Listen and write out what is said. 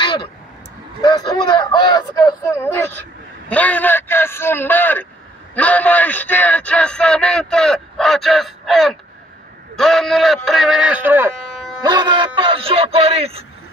Ne spune azi că sunt mici, mâine că sunt mari. Nu mai știe ce să mintă acest om. Domnule prim-ministru, nu ne batjocoriți!